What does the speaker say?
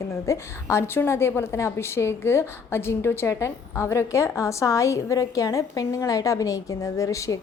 അർജുൻ, അതേപോലെ തന്നെ അഭിഷേക്, ജിൻഡോ ചേട്ടൻ, അവരൊക്കെ, സായി, ഇവരൊക്കെയാണ് പെണ്ണുങ്ങളായിട്ട് അഭിനയിക്കുന്നത്, ഋഷിയൊക്കെ.